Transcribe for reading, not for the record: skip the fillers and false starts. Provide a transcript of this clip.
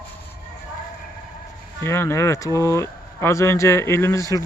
Yani evet, o az önce elinizi sürdüğünüz.